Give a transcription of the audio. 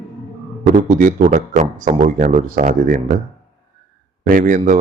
ഒരു പുതിയ തുടക്കം സംഭവിക്കാനുള്ള ഒരു സാധ്യതയുണ്ട്. മേ ബി എന്താ.